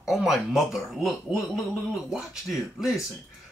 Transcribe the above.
On my mother. Look, look, look, look, look. Watch this. Listen.